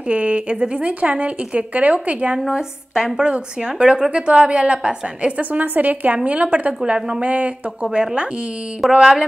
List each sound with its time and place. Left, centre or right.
0.1 s speech: right
2.5 s a woman's voice: centre
5.5 s a woman's voice: right
6.8 s speech: centre
8.8 s mantra: centre